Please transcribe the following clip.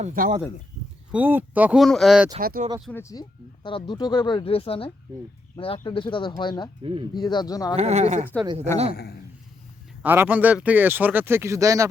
যাওয়া যায় না খুব। তখন ছাত্ররা শুনেছি তারা দুটো করে ড্রেস আনে, মানে একটা ড্রেসে তাদের হয় না, ভিজে যাওয়ার জন্য আর একটা ড্রেস এক্সট্রা নিয়েছে, তাই না? আর আপনাদের থেকে সরকার থেকে কিছু দেয় না?